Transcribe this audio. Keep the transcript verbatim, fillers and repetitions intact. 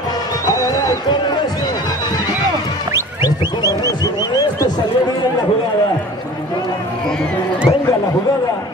Ay, ay, ay, corre recio. Este corre recio, este salió bien la jugada. Venga la jugada.